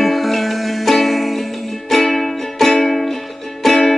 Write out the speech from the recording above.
Buhay.